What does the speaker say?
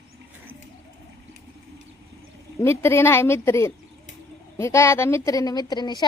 मित्रीण आहे मित्रीण. मी काय आता मित्रिणी मित्रिणी.